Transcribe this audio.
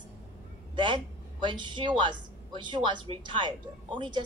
Then when she was retired, only just.